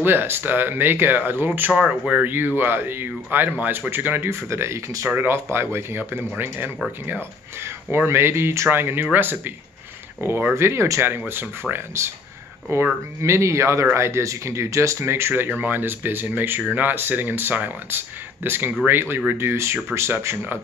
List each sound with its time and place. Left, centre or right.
0.0 s speech: right
1.7 s speech: centre
2.2 s speech: right
10.5 s speech: right